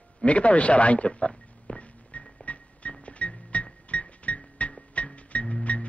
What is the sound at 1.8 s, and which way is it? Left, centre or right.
Music, left.